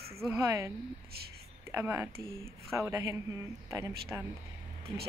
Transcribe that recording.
So heulen. Aber die Frau da hinten bei dem Stand, die mich